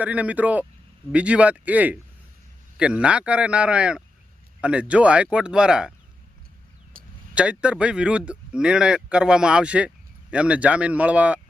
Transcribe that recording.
કરીને મિત્રો, બીજી વાત એ કે ના કરે નારાયણ, અને જો હાઈકોર્ટ દ્વારા ચૈતરભાઈ વિરુદ્ધ નિર્ણય કરવામાં આવશે, એમને જામીન મળવા.